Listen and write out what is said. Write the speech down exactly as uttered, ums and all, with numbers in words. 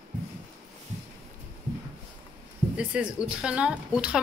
This is Outremont. Outremont.